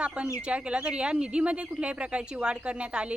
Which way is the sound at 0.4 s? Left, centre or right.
Centre.